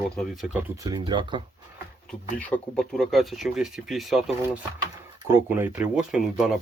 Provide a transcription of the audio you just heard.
Дивіться, яка тут циліндряка. Тут більша кубатура, кажеться, ніж 250 у нас. Крок у неї 3,8, ну дана.